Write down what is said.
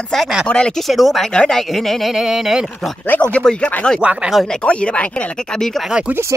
Sát nè. Còn đây là chiếc xe đua các bạn, để đây. Nè nè nè nè. Rồi lấy con zombie các bạn ơi. Wow các bạn ơi, cái này có gì đó bạn? Cái này là cái cabin các bạn ơi, của chiếc xe.